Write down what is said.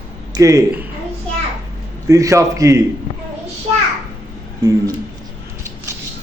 কে? তুই সব কি? হুম।